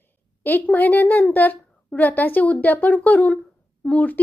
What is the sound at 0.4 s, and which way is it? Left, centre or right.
A woman's voice, left.